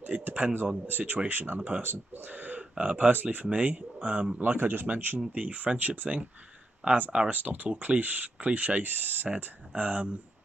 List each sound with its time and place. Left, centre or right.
0.2 s speech: right
3.1 s speech: right
4.4 s speech: right
7.2 s speech: right